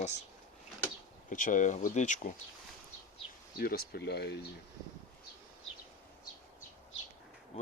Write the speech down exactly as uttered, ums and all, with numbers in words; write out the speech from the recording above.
Качає водичку і розпиляє її.